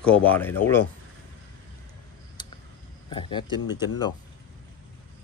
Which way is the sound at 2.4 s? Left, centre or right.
Centre.